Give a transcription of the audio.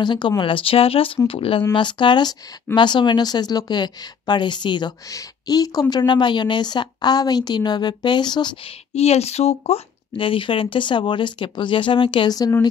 Conocen como las charras, las más caras, más o menos es lo que parecido. Y compré una mayonesa a 29 pesos y el Zuko de diferentes sabores, que pues ya saben que es el único.